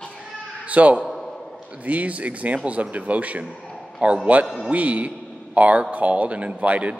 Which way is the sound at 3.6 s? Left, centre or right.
Centre.